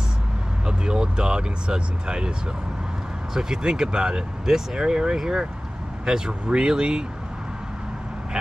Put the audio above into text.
Of the old Dog and Suds in Titusville. So if you think about it, this area right here has really